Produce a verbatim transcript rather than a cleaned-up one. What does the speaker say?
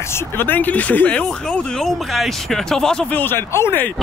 Wat denken jullie? Een heel groot romig ijsje. Het zal vast wel veel zijn. Oh nee.